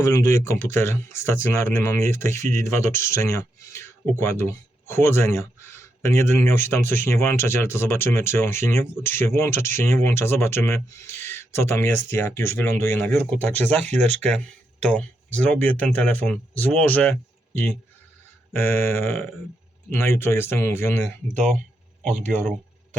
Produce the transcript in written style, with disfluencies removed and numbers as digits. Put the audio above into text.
Wyląduje komputer stacjonarny. Mam w tej chwili dwa do czyszczenia układu chłodzenia. Ten jeden miał się tam coś nie włączać, ale to zobaczymy, czy się włącza, czy się nie włącza. Zobaczymy, co tam jest, jak już wyląduje na biurku. Także za chwileczkę to zrobię, ten telefon złożę i na jutro jestem umówiony do odbioru.